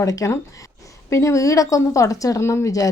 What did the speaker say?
തുടയ്ക്കണം. പിന്നെ വീടൊക്കെ ഒന്ന് തുടച്ചിടണം വിചാരിച്ചു.